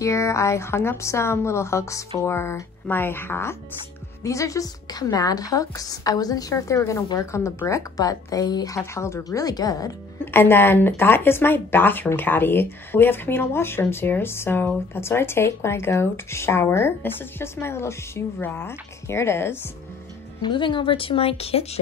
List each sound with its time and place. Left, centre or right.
0.0 s a woman's voice: centre